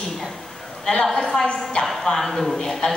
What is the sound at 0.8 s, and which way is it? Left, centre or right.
Speech, centre.